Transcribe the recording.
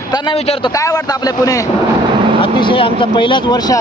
त्यांना विचारतो, काय वाटतं आपल्या पुणे? अतिशय आमचा पहिलाच वर्ष.